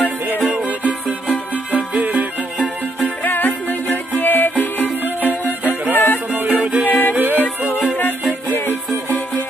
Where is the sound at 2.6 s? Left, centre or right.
Left.